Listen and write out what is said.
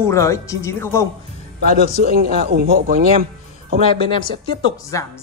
QRX 9900 và được sự ủng hộ của anh em. Hôm nay bên em sẽ tiếp tục giảm.